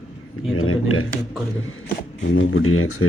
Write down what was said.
এখানে একটা যোগ করে দেবো। অন্য বডির এক সাইড।